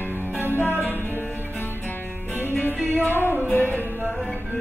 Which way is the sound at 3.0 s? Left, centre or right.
Left.